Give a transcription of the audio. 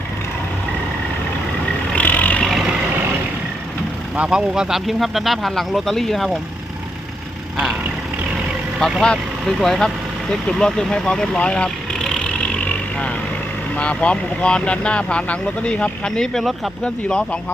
มาพร้อมอุปกรณ์3ชิ้นครับด้านหน้าผ่านหลังโรตารี่นะครับผม ปรับสภาพสวยๆครับเช็คจุดรั่วซึมให้พร้อมเรียบร้อยนะครับ มาพร้อมอุปกรณ์ด้านหน้าผ่านหลังโรตารี่ครับคันนี้เป็นรถขับเคลื่อน4ล้อ2เพลา